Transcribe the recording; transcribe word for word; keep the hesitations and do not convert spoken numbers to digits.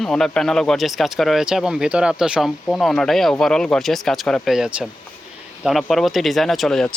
ওনার প্যানেলও gorgeous কাজ করা রয়েছে এবং ভিতরে আপনার সম্পূর্ণ ওনাটাই ওভারঅল গর্জিয়াস কাজ করা পেয়ে যাচ্ছেন। তো আমরা পরবর্তী ডিজাইনে চলে যাচ্ছি।